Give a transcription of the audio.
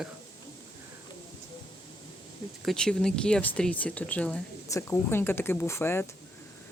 Кочівники австрійці тут жили. Це кухонька, такий буфет.